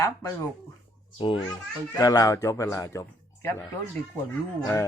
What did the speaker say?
จับไปลูก ก็ลาวจบไปลาวจบ จับจนดีกว่าลูก